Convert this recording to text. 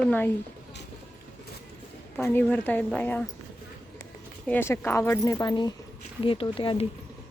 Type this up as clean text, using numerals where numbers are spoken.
नाही. पाणी भरतायत बाया. हे अशा कावडने पाणी घेत होते आधी.